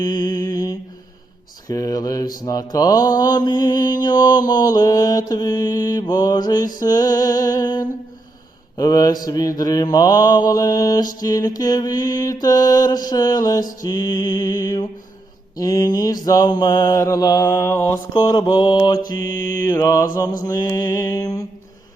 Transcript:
Схиливсь на камінь у молитві Божий син, весь відрімав, лиш тільки вітер шелестів, і ніч завмерла у скорботі разом з ним.